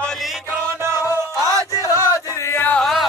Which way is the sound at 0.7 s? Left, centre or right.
Right.